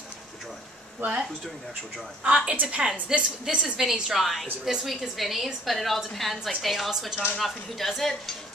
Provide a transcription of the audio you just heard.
The drawing. What? Who's doing the actual drawing? It depends. This is Vinny's drawing. This week is Vinny's, but it all depends. Like, they all switch on and off and who does it.